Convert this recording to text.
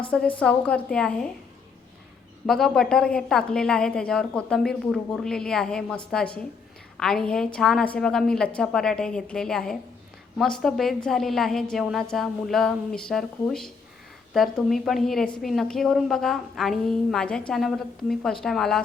मस्त ते सर्व करते आहे. बघा, बटर टाकलेलं आहे त्याच्यावर, कोथिंबीर भुरभुरलेली आहे मस्त अशी. आणि हे छान असे बघा, मी लच्छा पराठे घेतलेले आहेत. मस्त बेत झालेला आहे जेवणाचा, मुलं मिस्टर खुश. तर तुम्ही पण ही रेसिपी नक्की करून बघा आणि माझ्या चॅनलवर तुम्ही फर्स्ट टाईम आला.